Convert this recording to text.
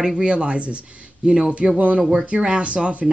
Realizes, you know, if you're willing to work your ass off and